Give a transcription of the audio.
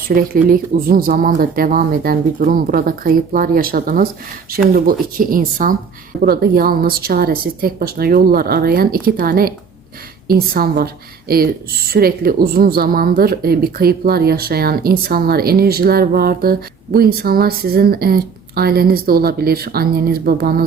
Süreklilik, uzun zamandır devam eden bir durum. Burada kayıplar yaşadınız. Şimdi bu iki insan burada yalnız, çaresiz, tek başına yollar arayan iki tane insan var. Sürekli uzun zamandır bir kayıplar yaşayan insanlar, enerjiler vardı. Bu insanlar sizin ailenizde olabilir, anneniz, babanız.